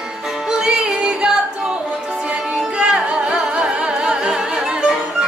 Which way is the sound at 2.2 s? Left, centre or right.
Centre.